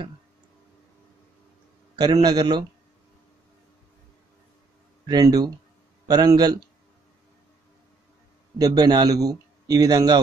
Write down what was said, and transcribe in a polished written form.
కరీంనగర్లో 2, వరంగల్ 74 ఈ విధంగా.